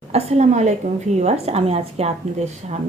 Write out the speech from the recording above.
আসসালামু আলাইকুম ভিউয়ার্স, আমি আজকে আপনাদের সামনে